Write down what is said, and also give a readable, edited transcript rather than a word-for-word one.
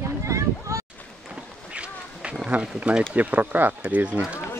Ага, тут навіть є прокат різні.